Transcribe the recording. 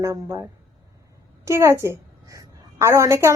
Number, ঠিক আছে? আর অনেকে।